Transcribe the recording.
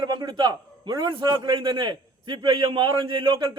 പങ്കെടുത്ത മുഴുവൻ സഖാക്കളെയും തന്നെ CPIM Maranchery local.